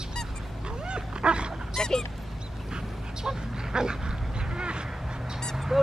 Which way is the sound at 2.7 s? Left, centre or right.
Centre.